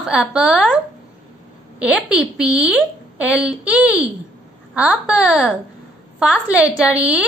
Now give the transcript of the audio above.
Apple. A-P-P-L-E. Apple. First letter is